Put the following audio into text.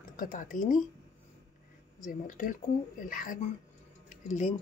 قطعة تاني زي ما قلت لكم الحجم اللي.